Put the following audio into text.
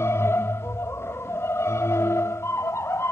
(no speech)